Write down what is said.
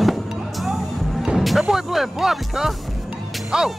That boy playing Barbie, cuz. Oh.